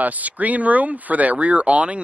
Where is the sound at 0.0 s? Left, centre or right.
Right.